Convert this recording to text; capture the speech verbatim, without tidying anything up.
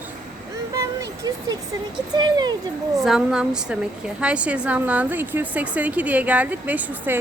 Ben bunu iki yüz seksen iki T L'ydi bu. Zamlanmış demek ki. Her şey zamlandı. iki yüz seksen iki diye geldik. beş yüz T